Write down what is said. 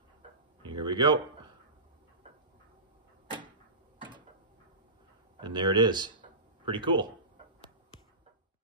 Here we go. And there it is. Pretty cool.